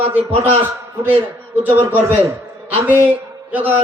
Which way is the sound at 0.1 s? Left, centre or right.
Right.